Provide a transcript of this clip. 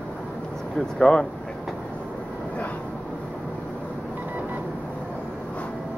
It's going. Yeah.